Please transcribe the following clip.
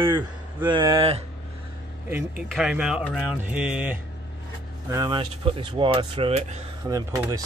There, it came out around here, and I managed to put this wire through it and then pull this